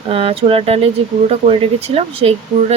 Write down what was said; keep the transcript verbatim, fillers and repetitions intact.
ছোলার ডালের যে গুঁড়োটা করে রেখেছিলাম সেই গুঁড়োটা।